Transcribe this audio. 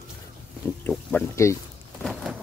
Chuột bánh kỳ.